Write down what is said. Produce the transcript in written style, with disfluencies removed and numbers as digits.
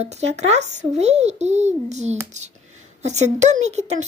От якраз ви і йдіть. Оце домики там.